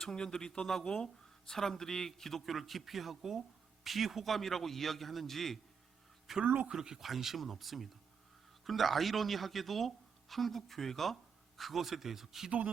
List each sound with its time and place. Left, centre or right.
0.0 s speech: centre
12.5 s speech: right